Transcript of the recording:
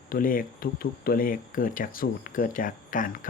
ตัวเลขทุกๆ ตัวเลขเกิดจากสูตรเกิดจากการค